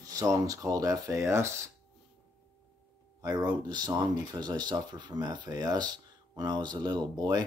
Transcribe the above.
Song's called FAS. I wrote this song because I suffered from FAS when I was a little boy.